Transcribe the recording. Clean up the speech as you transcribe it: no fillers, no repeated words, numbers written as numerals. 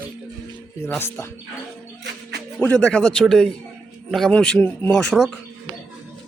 এই রাস্তা ওই যে দেখা যাচ্ছে, ওইটাই ঢাকা ময়মনসিংহ মহাসড়ক।